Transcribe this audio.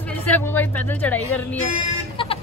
जैसे आपको कोई पैदल चढ़ाई करनी है।